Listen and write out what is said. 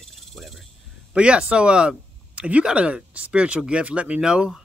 Whatever. But yeah, so if you got a spiritual gift, let me know.